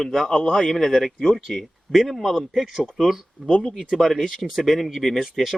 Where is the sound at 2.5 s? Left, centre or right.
Centre.